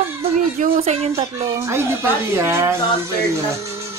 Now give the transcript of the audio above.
Mag-video sa inyong tatlo. Ay, hindi pwede yan. Hindi pwede yan.